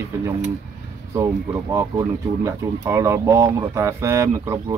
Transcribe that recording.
ខ្ញុំសូមគោរពអរគុណនិងជូនមគ្គជូនផលដល់បងរដ្ឋាសែមនិងក្រុមគ្រួ។